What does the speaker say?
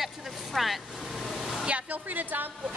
Up to the front. Yeah, feel free to dump.